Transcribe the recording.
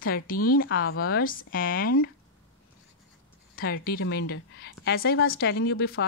13 hours and 30 remainder. As I was telling you before,